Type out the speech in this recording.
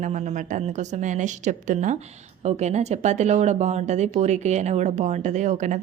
అన్నమాట. అందుకోసమే అనేసి చెప్తున్నా, ఓకేనా. చపాతీలో కూడా బాగుంటుంది, పూరికి అయినా కూడా బాగుంటుంది, ఓకేనా.